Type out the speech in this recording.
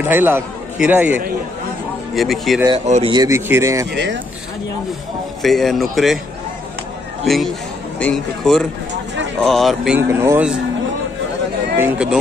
2.5 लाख। खीरा है ये भी खीरा है और ये भी खीरे हैं। नुकरे, पिंक पिंक खुर और pink nose, pink.